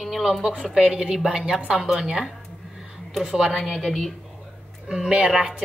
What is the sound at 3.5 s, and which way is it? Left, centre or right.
Speech, centre.